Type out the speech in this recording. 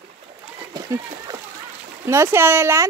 No se adelante.